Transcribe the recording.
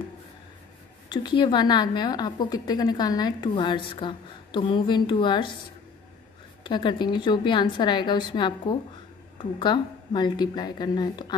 चूँकि ये 1 आवर में है और आपको कितने का निकालना है, 2 आवर्स का, तो move in 2 hours क्या कर देंगे, जो भी आंसर आएगा उसमें आपको 2 का मल्टीप्लाई करना है। तो।